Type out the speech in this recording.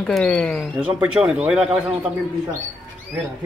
Que... Esos son pichones, todavía la cabeza no está bien pintada. Mira, aquí.